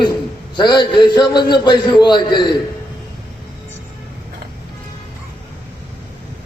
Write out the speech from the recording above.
सगळ्या देशामधले पैसे गोळा केले.